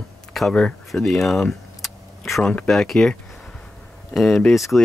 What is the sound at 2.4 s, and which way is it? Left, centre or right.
Speech, centre.